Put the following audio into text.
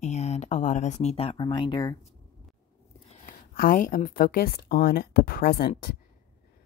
And a lot of us need that reminder. I am focused on the present.